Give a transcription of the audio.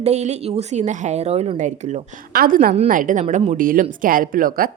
daily use ചെയ്യുന്ന hair oil ഉണ്ടായിരിക്കുമല്ലോ, അത് നന്നായിട്ട് നമ്മുടെ മുടിയിലും സ്കാൽപ്പിലും ഒക്കെ